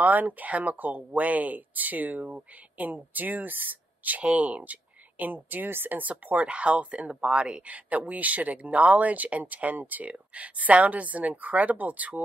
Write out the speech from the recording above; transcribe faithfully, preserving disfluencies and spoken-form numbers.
Non-chemical way to induce change, induce and support health in the body that we should acknowledge and tend to. Sound is an incredible tool.